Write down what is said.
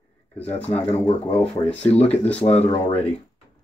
because that's not going to work well for you. See, look at this lather already.